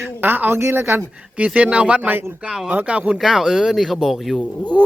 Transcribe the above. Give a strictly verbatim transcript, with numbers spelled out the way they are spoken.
อ่ะเอางี้แล้วกัน กี่เซนเอาวัดไหม เก้าคูณเก้า เออเก้าคูณเก้าเออ นี่เขาบอกอยู่